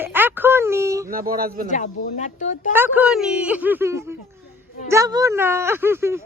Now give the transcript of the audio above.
এখনই। না, বর আসবে না। যাবো না তো। তখনই যাব না।